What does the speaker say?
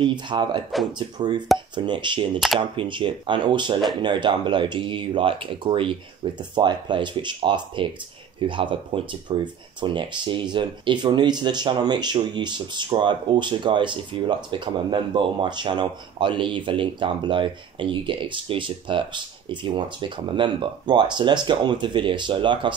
Have a point to prove for next year in the Championship. And also let me know down below, do you agree with the 5 players which I've picked who have a point to prove for next season? If you're new to the channel, make sure you subscribe. Also guys, if you would like to become a member of my channel, I'll leave a link down below and you get exclusive perks if you want to become a member. Right, so let's get on with the video. So like I